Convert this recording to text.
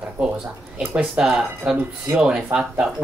Cosa. E questa traduzione fatta